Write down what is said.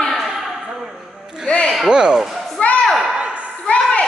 Good. Whoa. Throw! Throw it!